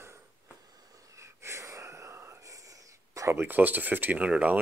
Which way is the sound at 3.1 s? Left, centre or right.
Right.